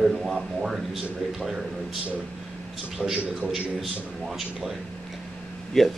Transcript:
A lot more, and he's a great player. It's a pleasure to coach against him and watch him play. You got